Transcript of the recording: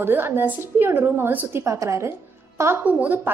அந்த சிற்பியோட ரூமை வந்து சுத்தி பாக்குறாரு. பார்க்கும்போது.